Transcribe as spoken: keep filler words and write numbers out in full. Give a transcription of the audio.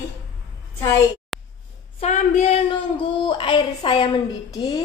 Jahe. Sambil nunggu air saya mendidih,